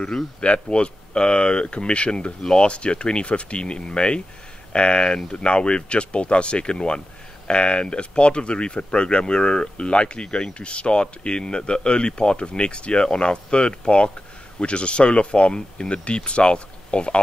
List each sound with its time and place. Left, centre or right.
0.4 s speech: left